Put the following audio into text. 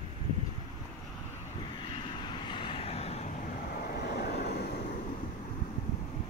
(no speech)